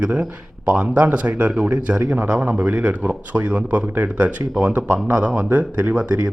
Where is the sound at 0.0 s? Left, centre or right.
Right.